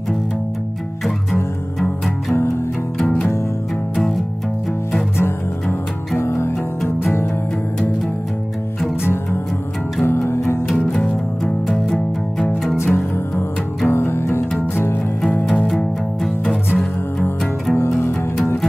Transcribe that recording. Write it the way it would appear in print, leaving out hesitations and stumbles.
Down by the moon, down by the dirt, down by the moon, down by the dirt, down by the